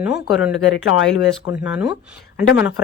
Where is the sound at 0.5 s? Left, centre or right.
Left.